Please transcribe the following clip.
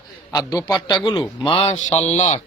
আর দোপাট্টাগুলো মাশাআল্লাহ।